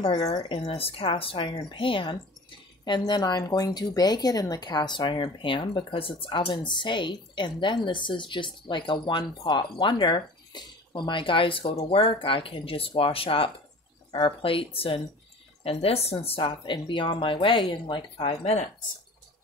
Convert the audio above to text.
Hamburger in this cast iron pan, and then I'm going to bake it in the cast iron pan because it's oven safe. And then this is just like a one pot wonder. When my guys go to work, I can just wash up our plates and this and stuff and be on my way in like 5 minutes.